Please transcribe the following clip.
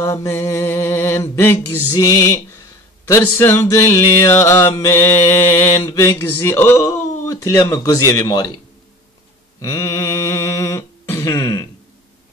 min bigzî, tirsim dilya min bigzî. O, tiliya min guzî vî marî.